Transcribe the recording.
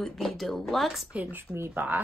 The deluxe PINCHme box.